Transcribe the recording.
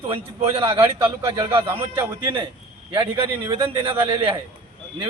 वंचित बहुजन आघाडी तालुका जळगाव जामोदच्या वतीने या ठिकाणी निवेदन देण्यात आलेले आहे.